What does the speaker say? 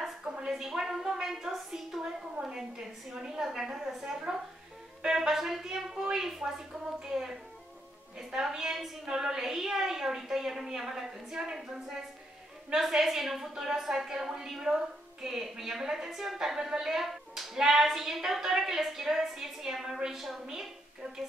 Como les digo, en un momento sí tuve como la intención y las ganas de hacerlo, pero pasó el tiempo y fue así como que estaba bien si no lo leía y ahorita ya no me llama la atención, entonces no sé si en un futuro saque algún libro que me llame la atención, tal vez lo lea. La siguiente autora que les quiero decir se llama Rachel Mead, creo que